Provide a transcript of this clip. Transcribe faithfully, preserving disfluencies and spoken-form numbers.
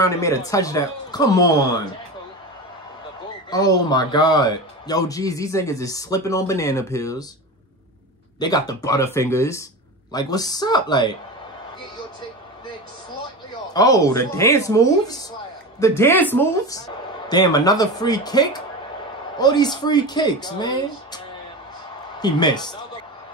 And made a touchdown. Come on. Oh my God. Yo, geez, these niggas is slipping on banana peels. They got the butterfingers. Like, what's up? Like, oh, the dance moves. The dance moves. Damn, another free kick. All these free kicks, man. He missed.